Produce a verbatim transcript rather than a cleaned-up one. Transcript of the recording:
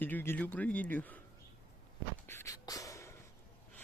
Geliyor geliyor, buraya geliyor. Çocuk.